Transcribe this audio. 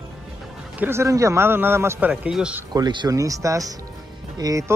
Quiero hacer un llamado nada más para aquellos coleccionistas.